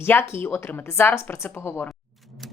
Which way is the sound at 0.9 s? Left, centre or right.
Left.